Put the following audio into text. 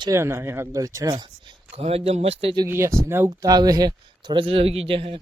છે અને અહીંયા આગળ ચણા ઘઉં એકદમ મસ્ત થઈ ગયા, ચણા ઉગતા આવે છે, થોડા થોડા ઉગી જાય.